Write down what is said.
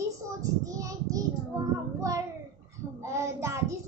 सोचती हैं कि वहाँ पर दादी।